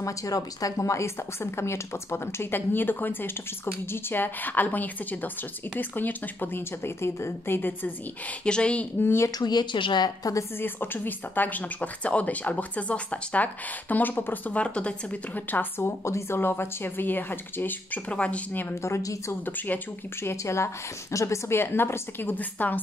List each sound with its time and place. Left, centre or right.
0.0 s a woman's voice: left
8.5 s a woman's voice: centre
9.0 s a woman's voice: left
9.4 s a woman's voice: left
10.6 s speech: left
15.8 s speech: left
18.8 s a woman's voice: left
19.4 s a woman's voice: left